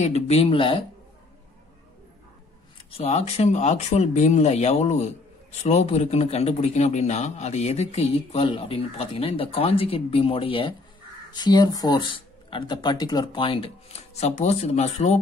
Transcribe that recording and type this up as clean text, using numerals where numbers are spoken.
பீமில், so actual பீமில் எவ்வளவு slope இருக்குன்னு கண்டுபிடிக்கணும் அப்படின்னா அது எதுக்கு ஈக்குவல் அப்படின்னு பார்த்தீங்கன்னா இந்த conjugate பீமோடைய shear force at the particular point. Suppose நம்ம ஸ்லோப்.